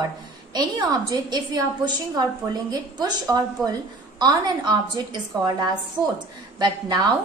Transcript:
Any object, if we are pushing or pulling it, push or pull on an object is called as force. But now